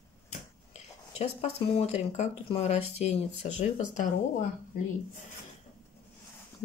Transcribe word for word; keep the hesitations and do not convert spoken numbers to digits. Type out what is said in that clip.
Сейчас посмотрим, как тут моя растеница. Жива, здорова ли?